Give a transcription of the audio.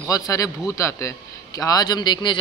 बहुत सारे भूत आते हैं। कि आज हम देखने।